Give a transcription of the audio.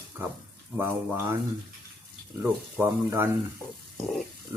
ครับ เบาหวาน โรคความดัน